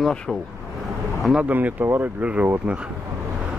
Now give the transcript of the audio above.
Нашел. А надо мне товары для животных.